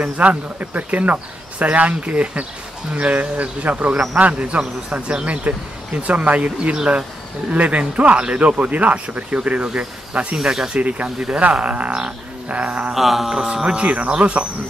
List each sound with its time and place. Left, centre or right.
0.0 s speech: right
10.3 s speech: centre
10.7 s speech: right
11.1 s speech: centre
11.5 s speech: right
12.9 s a sound: centre
13.7 s speech: right